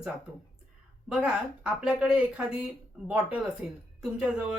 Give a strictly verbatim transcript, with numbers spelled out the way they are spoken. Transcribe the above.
जातो. बघा, आपल्याकडे एखादी बॉटल असेल, तुमच्याजवळ.